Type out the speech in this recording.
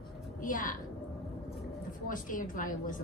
Yeah. The forced air dryer was